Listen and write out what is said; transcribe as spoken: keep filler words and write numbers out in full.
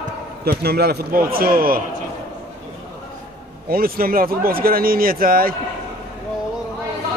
dörd nömrəli futbolçu. on üç nömrəli futbolçu görə nə edəcək?